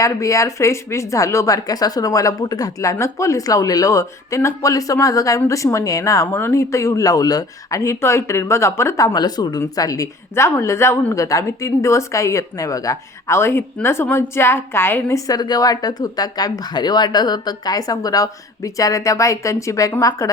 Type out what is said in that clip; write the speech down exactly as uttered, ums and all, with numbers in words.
R B R fresh बिश झालो. बारक्या सासूनं मला बूट घातला, नख पॉलिश लावलेलं हो. ते नख पॉलिशचं माझं काय दुश्मनी आहे ना, म्हणून इथं येऊन लावलं. आणि ही टॉय ट्रेन बघा परत आम्हाला सोडून चालली. जा म्हणलं जाऊन गत, आम्ही तीन दिवस काही येत नाही बघा. अहो इथनंच मज्जा, काय निसर्ग वाटत होता, काय भारी वाटत होतं, काय सांगू राव. बिचाऱ्या त्या बायकांची बॅग माकडा.